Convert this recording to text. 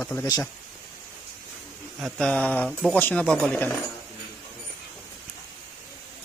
Talaga siya. At bukas niya na babalikan.